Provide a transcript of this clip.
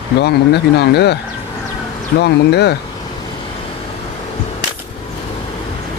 ลองมึงเด้อพี่น้องเด้อ ลองมึงเด้อ